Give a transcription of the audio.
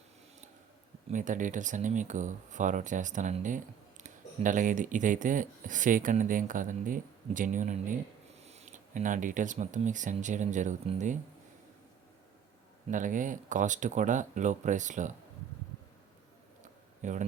మిగతా డీటెయిల్స్ అన్నీ మీకు ఫార్వర్డ్ చేస్తానండి. అండ్ అలాగే ఇదైతే ఫేక్ అనేది ఏం కాదండి, జెన్యూన్ అండి. అండ్ నా డీటెయిల్స్ మొత్తం మీకు సెండ్ చేయడం జరుగుతుంది. అండ్ అలాగే కాస్ట్ కూడా లో ప్రైస్లో ఇవ్వడం.